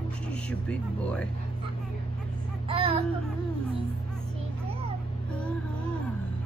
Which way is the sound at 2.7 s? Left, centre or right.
Centre.